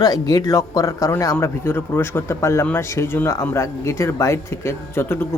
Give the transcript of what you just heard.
Gate lock করার কারণে আমরা ভিতরে প্রবেশ করতে পারলাম না, সেই জন্য আমরা গেটের বাইরে থেকে যতটুকু।